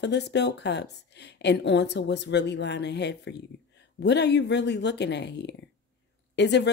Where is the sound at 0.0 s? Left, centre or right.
Left.